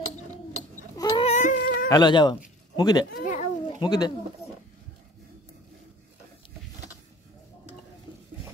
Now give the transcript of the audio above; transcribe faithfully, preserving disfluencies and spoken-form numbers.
હાલો જાઓ, મૂકી દે, મૂકી દે.